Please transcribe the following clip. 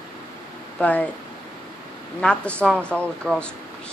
But not the song with all those girls.